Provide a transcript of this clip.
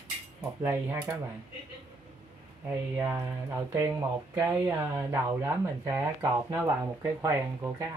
1 ly ha các bạn. Thì đầu tiên một cái đầu đó mình sẽ cột nó vào một cái khoen của cái.